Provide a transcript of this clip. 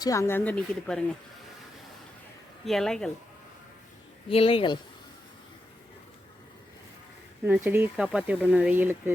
அங்கங்கே நிற்கிது பாருங்க. இலைகள் இலைகள். இந்த செடியை காப்பாற்றி விடணும் வெயிலுக்கு.